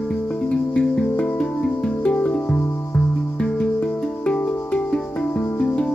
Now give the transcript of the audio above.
(no speech)